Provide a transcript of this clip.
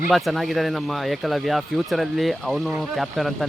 ತುಂಬ ಚೆನ್ನಾಗಿದ್ದಾನೆ ನಮ್ಮ ಏಕಲವ್ಯ. ಫ್ಯೂಚರಲ್ಲಿ ಅವನು ಕ್ಯಾಪ್ಟನ್ ಅಂತ.